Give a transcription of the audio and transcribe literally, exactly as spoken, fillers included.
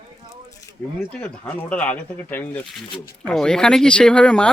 এমনি থেকে ধান ওঠার আগে থেকে ট্রেনিং দেওয়া শুরু করবো। ও, এখানে কি সেইভাবে মাপ?